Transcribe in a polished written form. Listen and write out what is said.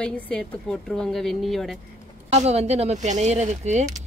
சேர்த்து போட்டுருவோங்க வெந்நியோட. மாவை வந்து நம்ம பிணையிறதுக்கு.